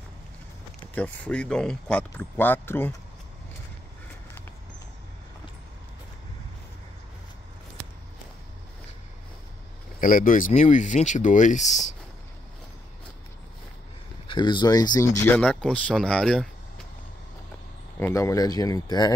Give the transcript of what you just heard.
Aqui é a Freedom 4x4. Ela é 2022. Revisões em dia na concessionária. Vamos dar uma olhadinha no interno.